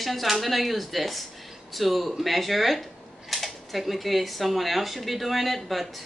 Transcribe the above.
So I'm gonna use this to measure it. Technically someone else should be doing it, but